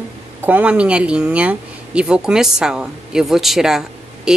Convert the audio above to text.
com a minha linha e vou começar, ó. Eu vou tirar